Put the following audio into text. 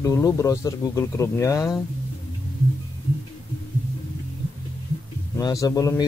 Dulu browser Google Chrome-nya. Nah, sebelum